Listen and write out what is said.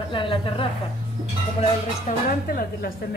La de la terraza, como la del restaurante, las tenemos.